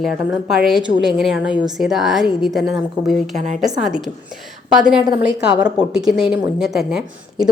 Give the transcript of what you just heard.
നമ്മൾ പഴയ ചൂല് എങ്ങനെയാണോ യൂസ് ചെയ്തത് ആ രീതിയിൽ തന്നെ നമുക്ക് ഉപയോഗിക്കാനായിട്ട് സാധിക്കും. അപ്പോൾ അതിനായിട്ട് നമ്മൾ ഈ കവർ പൊട്ടിക്കുന്നതിന് മുന്നേ തന്നെ.